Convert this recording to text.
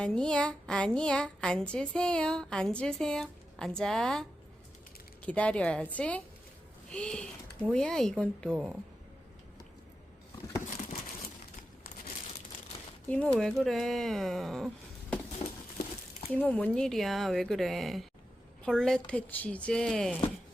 아니야, 아니야. 앉으세요, 앉으세요. 앉아. 기다려야지. 뭐야, 이건 또. 이모 왜 그래? 이모 뭔 일이야? 왜 그래? 벌레 퇴치제.